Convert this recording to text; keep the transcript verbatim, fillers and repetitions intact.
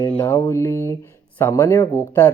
ನಾವು ಇಲ್ಲಿ ಸಾಮಾನ್ಯವಾಗಿ ಹೋಗ್ತಾ.